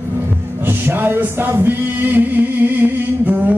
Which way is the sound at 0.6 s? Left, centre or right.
Right.